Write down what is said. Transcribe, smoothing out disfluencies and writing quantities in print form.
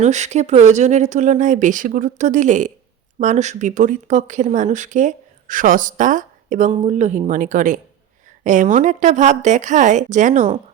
মানুষকে প্রয়োজনের তুলনায় বেশি গুরুত্ব দিলে মানুষ বিপরীত পক্ষের মানুষকে সস্তা এবং মূল্যহীন মনে করে। এমন একটা ভাব দেখায় যেন।